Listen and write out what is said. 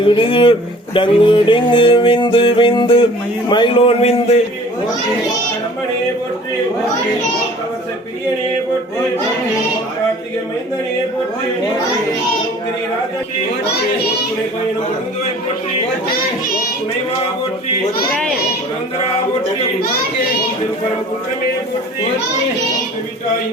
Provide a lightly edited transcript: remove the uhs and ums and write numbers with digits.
டங்கு டிங்கு விந்து விந்து மயிலோன் விந்து. கடம்பனே போற்றி, கவச பிரியனே போற்றி, கார்த்திகை மைந்தனே போற்றி, ஓம் கிரிராஜ துணை பயணம் புரிந்துவை போற்றி, ஓம் துணைவா போற்றி, ஓம் சுதந்திரா போற்றி, ஓம் திருப்பரம் குன்றமே போற்றி, ஓம் திவிட்டாய்.